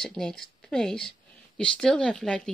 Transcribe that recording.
Designated space, you still have like the